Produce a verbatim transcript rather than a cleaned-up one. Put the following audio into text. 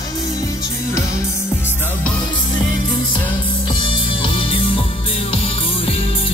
Вечером с тобой встретимся, будем опиум курить.